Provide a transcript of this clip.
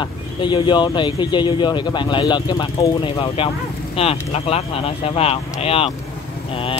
Chơi yo-yo thì khi chơi yo-yo thì các bạn lại lật cái mặt U này vào trong ha, lắc lắc là nó sẽ vào, thấy không?